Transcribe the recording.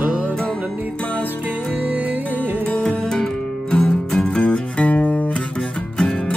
Blood underneath my skin.